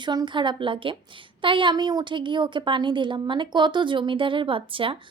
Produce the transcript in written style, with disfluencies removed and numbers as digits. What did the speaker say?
ভীষণ খারাপ লাগে। তাই আমি উঠে গিয়ে ওকে পানি দিলাম। মানে কত জমিদারের বাচ্চা।